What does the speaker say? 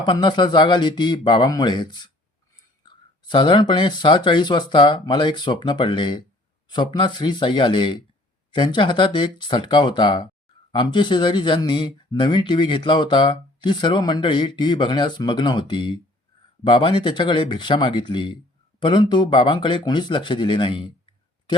6:50ला जाग आली ती बाबांमुळेच. साधारणपणे 6:40 वाजता मला एक स्वप्न पडले. स्वप्नात श्री साई आले. त्यांच्या हातात एक सटका होता. आमचे शेजारी ज्यांनी नवीन TV घेतला होता ती सर्व मंडळी TV बघण्यास मग्न होती. बाबांनी त्याच्याकडे भिक्षा मागितली, परंतु बाबांकडे कोणीच लक्ष दिले नाही. ते.